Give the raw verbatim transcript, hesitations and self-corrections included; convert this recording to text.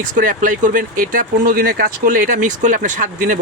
Mix করে apply করবেন। এটা পনেরো দিনে কাজ করলে, এটা মিক্স করলে আপনি সাত দিনে।